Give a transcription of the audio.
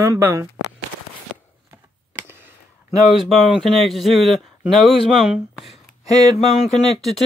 Bone. Nose bone connected to the nose bone. Head bone connected to